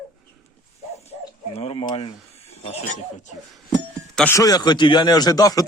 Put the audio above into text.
Нормально. А що ти хотів? Та що я хотів? Я не ожидав, що.